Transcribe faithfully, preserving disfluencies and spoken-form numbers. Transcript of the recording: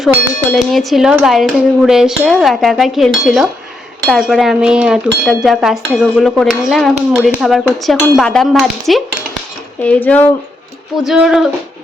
সবজি কোলে নিয়েছিল, বাইরে থেকে ঘুরে এসে একা একাই খেলছিল। তারপরে আমি টুকটাক যা কাজ থাকে ওগুলো করে নিলাম। এখন মুড়ির খাবার করছি, এখন বাদাম ভাজছি। এই যে পুজোর।